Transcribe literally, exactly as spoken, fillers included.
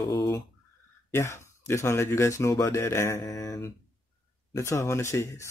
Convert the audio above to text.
So yeah, just wanna let you guys know about that, and that's all I wanna say.